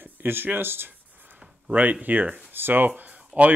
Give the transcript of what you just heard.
is just right here. So all